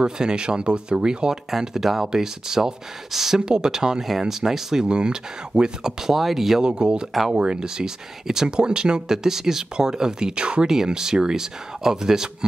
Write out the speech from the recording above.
Finish on both the rehaut and the dial base itself. Simple baton hands, nicely loomed, with applied yellow gold hour indices. It's important to note that this is part of the Tritium series of this